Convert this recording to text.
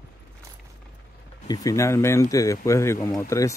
Y finalmente, después de como 3